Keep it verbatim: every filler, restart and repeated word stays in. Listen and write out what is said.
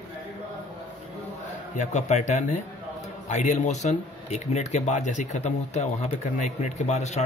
ये आपका पैटर्न है। आइडियल मोशन एक मिनट के बाद जैसे ही खत्म होता है वहाँ पे करना, एक मिनट के बाद स्टार्ट।